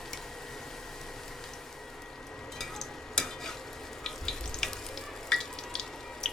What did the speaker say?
(no speech)